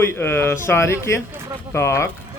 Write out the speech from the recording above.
Шарики. Так.